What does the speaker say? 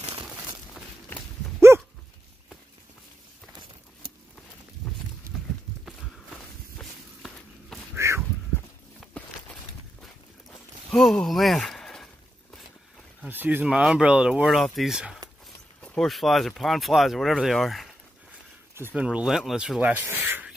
Woo! Oh man, I was using my umbrella to ward off these horseflies or pond flies or whatever they are. It's just been relentless for the last